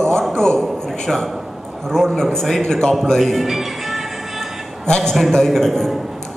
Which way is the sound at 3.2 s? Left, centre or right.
Centre.